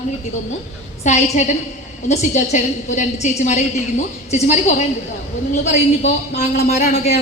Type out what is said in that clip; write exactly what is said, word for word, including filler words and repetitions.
കിട്ടിയതൊന്ന് സായി ചേട്ടൻ, ഒന്ന് സിജോ ചേട്ടൻ. ഇപ്പോൾ രണ്ട് ചേച്ചിമാരെ കിട്ടിയിരിക്കുന്നു. ചേച്ചിമാർ കുറേ ഉണ്ട് കേട്ടോ. അപ്പോൾ നിങ്ങൾ പറയും ഇപ്പോൾ ആങ്ങളമാരാണോ.